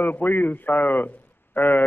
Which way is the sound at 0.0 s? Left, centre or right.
Left.